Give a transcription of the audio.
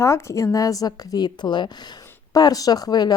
Так і не заквітли. Перша хвиля.